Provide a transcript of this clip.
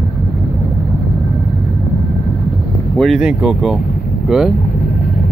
What do you think, Coco? Good?